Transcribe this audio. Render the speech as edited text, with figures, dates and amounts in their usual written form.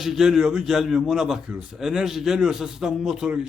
Geliyor mu gelmiyor mu ona bakıyoruz. Enerji geliyorsa zaten bu motoru.